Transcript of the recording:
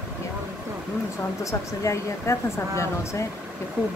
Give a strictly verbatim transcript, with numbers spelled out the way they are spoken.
हम्म, हम तो सबसे जाइए कहते हैं सब जनों से कि खूब।